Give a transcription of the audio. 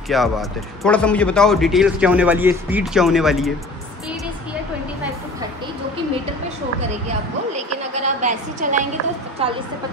क्या बात है। थोड़ा सा मुझे बताओ डिटेल्स क्या होने वाली है, स्पीड क्या होने वाली है? स्पीड इसकी है 25 to 30, जो कि मीटर पे शो करेगी आपको, लेकिन अगर आप वैसे चलाएंगे तो 40 से